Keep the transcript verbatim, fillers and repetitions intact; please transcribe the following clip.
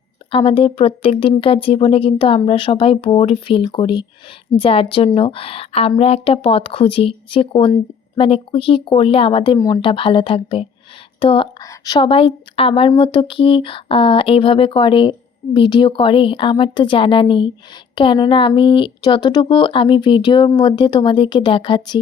আমাদের প্রত্যেক দিনকার জীবনে কিন্তু আমরা সবাই বোর ফিল করি, যার জন্য আমরা একটা পথ খুঁজি যে কোন মানে কী করলে আমাদের মনটা ভালো থাকবে। তো সবাই আমার মতো কি এইভাবে করে, ভিডিও করে, আমার তো জানা নেই। কেননা আমি যতটুকু আমি ভিডিওর মধ্যে তোমাদেরকে দেখাচ্ছি।